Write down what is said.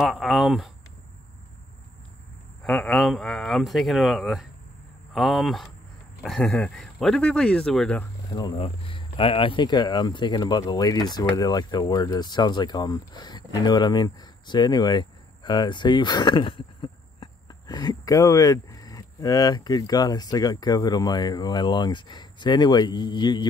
I'm thinking about why do people use the word? I don't know. I think I'm thinking about the ladies where they like the word that sounds like you know what I mean? So anyway, so you COVID, good God, I still got COVID on my lungs. So anyway, you